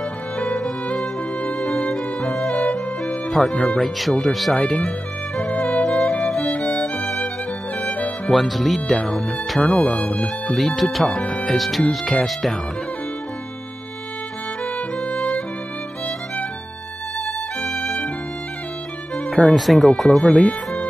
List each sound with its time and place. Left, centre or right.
2.7 s music: centre
3.8 s speech: centre
5.4 s music: left
6.5 s music: centre
8.3 s speech: centre
17.8 s music: centre
19.2 s music: centre
19.5 s speech: centre